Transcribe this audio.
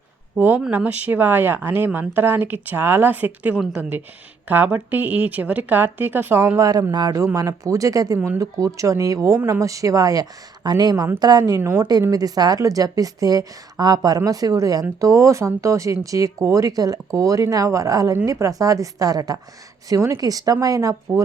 ఓం నమః శివాయ అనే మంత్రానికి చాలా శక్తి ఉంటుంది. కాబట్టి ఈ చివరి కార్తీక సోమవారం నాడు మన పూజ గది ముందు కూర్చొని ఓం నమః శివాయ అనే మంత్రాన్ని 108 సార్లు జపిస్తే ఆ పరమశివుడు ఎంతో సంతోషించి కోరిన వరాలన్నీ ప్రసాదిస్తారట. శివునికి ఇష్టమైన పూల.